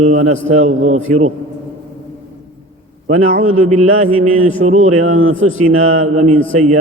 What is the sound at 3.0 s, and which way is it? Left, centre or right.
A man's voice, right.